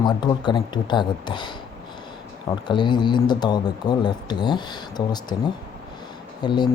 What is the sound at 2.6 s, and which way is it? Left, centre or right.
Speech, centre.